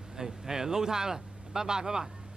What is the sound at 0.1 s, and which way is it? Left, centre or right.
Speech, centre.